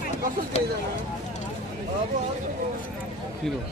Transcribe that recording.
Kilo.